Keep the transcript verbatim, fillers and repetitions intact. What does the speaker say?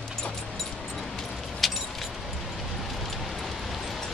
(no speech)